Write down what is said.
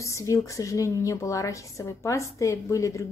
Свил, к сожалению, не было арахисовой пасты, были другие.